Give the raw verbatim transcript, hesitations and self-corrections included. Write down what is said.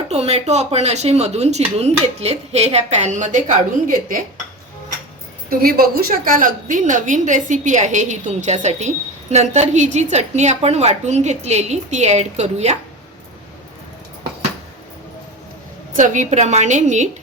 Tomato आपण असे मधून चिरून घेतलेत, हे ह्या पॅनमध्ये काढून घेते. तुम्ही बघू शकाल, अगदी नवीन रेसिपी आहे ही तुमच्यासाठी. नंतर ही जी चटणी आपण वाटून घेतलेली ती ॲड करूया. चवीप्रमाणे मीठ.